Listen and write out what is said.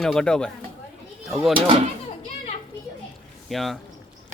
નો ઘટો ભાઈ, ધગો નહીં ભાઈ. ક્યાં?